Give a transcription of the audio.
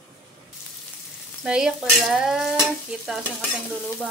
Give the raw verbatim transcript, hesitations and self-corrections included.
Baiklah, kita oseng-oseng dulu.